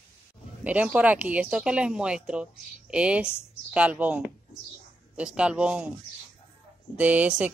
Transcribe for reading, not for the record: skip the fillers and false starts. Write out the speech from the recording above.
Miren por aquí, esto que les muestro es carbón. Es carbón de ese.